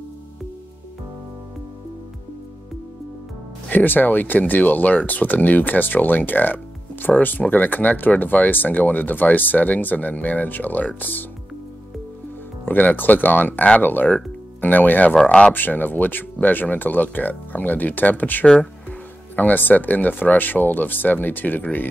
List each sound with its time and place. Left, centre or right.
3.6 s speech: left
12.6 s speech: left